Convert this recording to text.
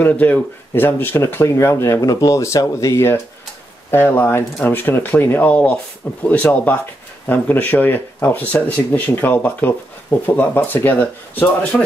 I'm going to do is I'm just going to clean round it. I'm going to blow this out with the airline, and I'm just going to clean it all off and put this all back. I'm going to show you how to set this ignition coil back up. We'll put that back together. So I just want to